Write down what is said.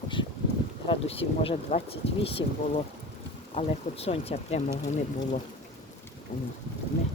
Градусів, може, 28 було, але хоч сонця прямого не було. То ми.